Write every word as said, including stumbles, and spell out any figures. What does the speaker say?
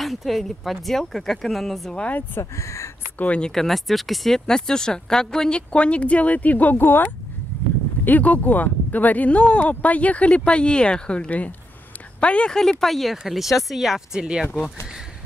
Или подделка, как она называется, с коника. Настюшка сидит. Настюша, как коник, коник делает? И-го-го? И-го-го. Говори, ну, поехали, поехали. Поехали, поехали. Сейчас и я в телегу.